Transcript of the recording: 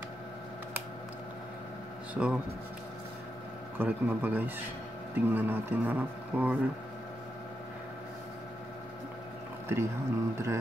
So, correct na ba guys? Tingnan natin na 4 300.